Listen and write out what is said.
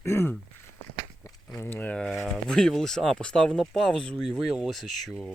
Виявилося, поставив на паузу, і виявилося, що